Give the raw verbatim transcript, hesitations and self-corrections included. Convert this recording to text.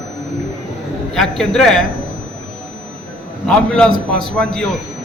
ಯಾಕೆಂದರೆ ರಾಮ್ವಿಲಾಸ್ ಪಾಸ್ವಾನ್ಜಿಯವರು.